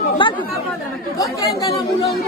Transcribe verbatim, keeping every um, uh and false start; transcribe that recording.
Tokende na mulongo.